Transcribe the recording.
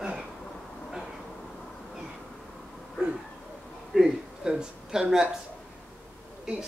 3, 10 reps each.